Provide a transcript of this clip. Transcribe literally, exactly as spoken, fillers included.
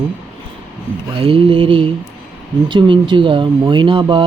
బయలుదేరి ఇంచుమించుగా మొయినాబాద్.